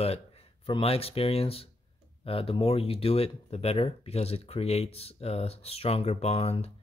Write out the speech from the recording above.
But from my experience, the more you do it, the better, because it creates a stronger bond.